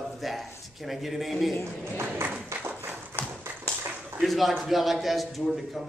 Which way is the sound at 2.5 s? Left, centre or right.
Right.